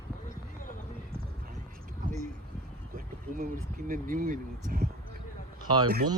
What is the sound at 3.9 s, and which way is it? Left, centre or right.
Speech, right.